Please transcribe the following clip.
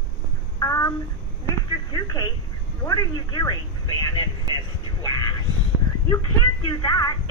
Mr. Suitcase, what are you doing? Banning Miss Twash. You can't do that.